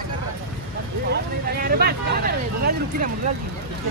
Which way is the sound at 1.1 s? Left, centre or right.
Right.